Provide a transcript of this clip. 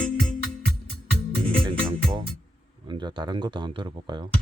괜찮고, 이제 다른 것도 한번 들어볼까요?